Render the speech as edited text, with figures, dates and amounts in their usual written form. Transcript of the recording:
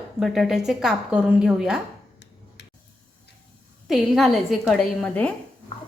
बटाट्याचे काप करून घेऊया. तेल घालायचे कढईमध्ये.